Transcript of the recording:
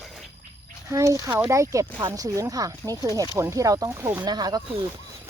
ให้เขาได้เก็บความชื้นค่ะ นี่คือเหตุผลที่เราต้องคลุมนะคะ ก็คือ